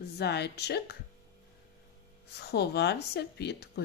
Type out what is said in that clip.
Зайчик сховався під